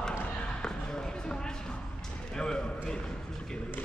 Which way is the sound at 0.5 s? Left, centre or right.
Centre.